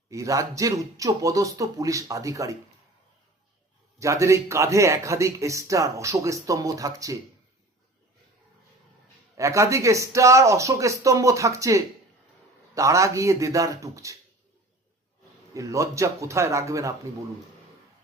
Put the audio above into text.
এই রাজ্যের উচ্চ পদস্থ পুলিশ আধিকারিক, যাদের এই কাঁধে একাধিক স্টার অশোক স্তম্ভ থাকছে, একাধিক স্টার অশোক স্তম্ভ থাকছে, তারা গিয়ে দেদার টুকছে। এই লজ্জা কোথায় রাখবেন আপনি বলুন?